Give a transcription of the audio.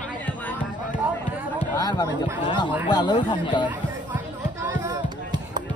Và mày giật nữa là hôm qua lưới không trời.